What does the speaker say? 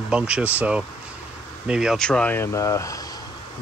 Rambunctious, so maybe I'll try and